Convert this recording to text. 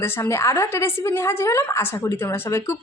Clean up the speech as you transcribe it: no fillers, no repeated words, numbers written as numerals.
সামনে আরও একটা রেসিপি নিয়ে হাজির হলাম। আশা করি তোমরা সবাই খুব